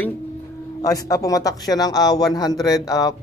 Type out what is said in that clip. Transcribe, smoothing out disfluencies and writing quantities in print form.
Pumatak siya ng 100.